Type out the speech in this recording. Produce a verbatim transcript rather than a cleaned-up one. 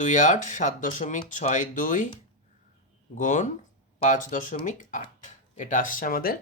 দুই আট সাত দশমিক ছয় দুই গুণ পাঁচ দশমিক আট, এটা আসছে আমাদের।